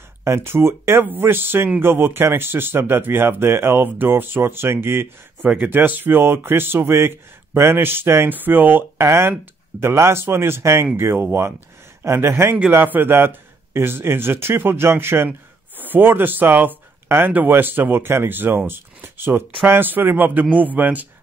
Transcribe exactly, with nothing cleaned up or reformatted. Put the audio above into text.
And through every single volcanic system that we have there, Elfdorf, Svartsengi, Fagradalsfjall, Krýsuvík, Brennisteinsfjöll, and the last one is Hengill one. And the Hengill after that is, is a triple junction for the south and the western volcanic zones. So transferring of the movements.